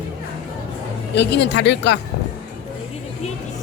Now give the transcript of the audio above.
여기는 다를까? 여기는 PH.